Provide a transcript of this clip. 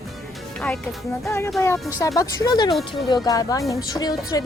Arkasına da araba yapmışlar. Bak şuralara oturuluyor galiba annem. Şuraya oturabilir.